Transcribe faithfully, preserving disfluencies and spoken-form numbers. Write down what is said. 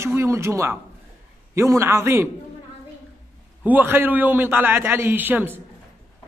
شوفوا يوم الجمعة يوم عظيم، هو خير يوم طلعت عليه الشمس.